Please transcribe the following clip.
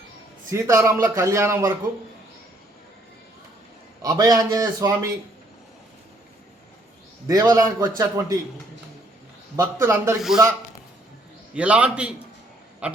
సీతారాముల కళ్యాణం వరకు అభయాంజనేయ స్వామి దేవాలయానికి వచ్చేటువంటి భక్తులందరికీ కూడా ఎలాంటి.